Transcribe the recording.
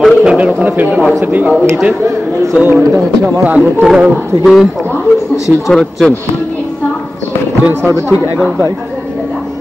ফ্রেন্ডের ওখানে, ফ্রেন্ডের ওয়েবসাইটে নিতে। তো এটা হচ্ছে আমার আগরতলা থেকে শিলচরের ট্রেন ছাড়বে ঠিক 11টায়।